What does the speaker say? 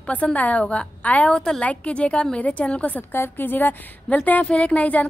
पसंद आया होगा। आया हो तो लाइक कीजिएगा, मेरे चैनल को सब्सक्राइब कीजिएगा। मिलते हैं फिर एक नई जानकारी।